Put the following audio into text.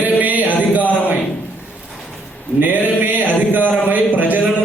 నేరమే అధికారమై ప్రజలను.